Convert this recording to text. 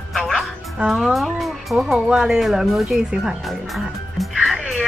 度咯。哦，好好啊！你哋兩個都中意小朋友，原來係。係。